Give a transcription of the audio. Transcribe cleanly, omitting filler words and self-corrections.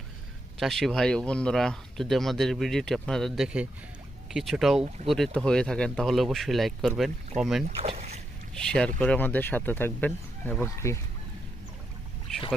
চাষি ভাই ও বন্ধুরা, যদি আমাদের ভিডিওটি আপনারা দেখে কিছুটা উপকৃত হয়ে থাকেন তাহলে অবশ্যই লাইক করবেন, কমেন্ট, শেয়ার করে আমাদের সাথে থাকবেন এবং কি সকল।